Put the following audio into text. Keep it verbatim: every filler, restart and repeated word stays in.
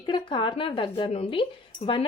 ఇక్కడ కార్నర్ దగ్గర నుండి వన్.